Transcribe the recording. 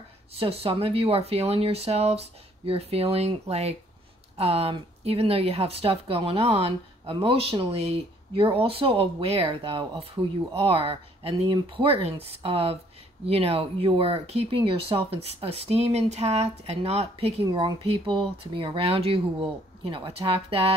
So some of you are feeling yourselves. You're feeling like, even though you have stuff going on emotionally, you're also aware, though, of who you are and the importance of, you know, you're keeping your self-esteem intact and not picking wrong people to be around you who will, you know, attack that.